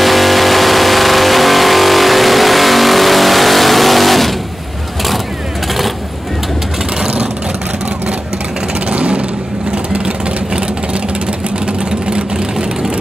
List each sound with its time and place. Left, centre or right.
0.0 s vehicle: centre
8.9 s vehicle: right
11.6 s vehicle: right